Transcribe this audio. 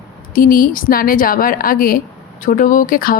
তিনি স্নানে যাবার আগে ছোটো বউকে খাওয়া।